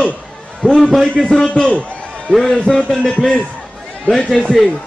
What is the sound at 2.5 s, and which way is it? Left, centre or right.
Speech, left.